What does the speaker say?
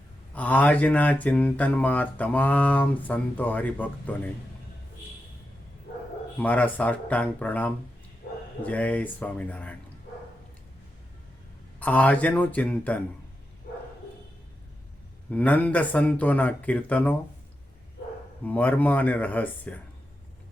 આજના ચિંતનમાં તમામ સંતો હરિભક્તોને મારા સાષ્ટાંગ પ્રણામ. જય સ્વામિનારાયણ. આજનું ચિંતન નંદ સંતોના કીર્તનો, મર્મ અને રહસ્ય.